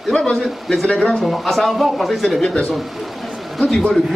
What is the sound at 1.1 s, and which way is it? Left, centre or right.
Speech, centre.